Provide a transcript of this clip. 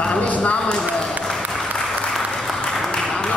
Ami znamy.